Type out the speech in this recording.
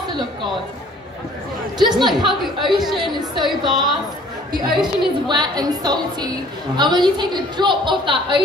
Of God. Just like how the ocean is so vast, the ocean is wet and salty, and when you take a drop of that